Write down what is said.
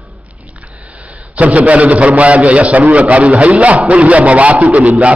सबसे पहले तो फरमाया गया यसअलूनका अनिल अहिल्ला कुल हिया मवाक़ीतु लिन्नास।